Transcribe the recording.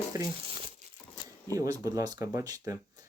І ось, будь ласка, бачите,